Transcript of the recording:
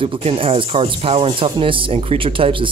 Duplicant has cards power and toughness and creature types the